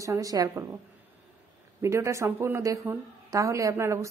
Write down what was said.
সঙ্গে শেয়ার করব। ভিডিওটা সম্পূর্ণ দেখুন, তাহলে আপনারা।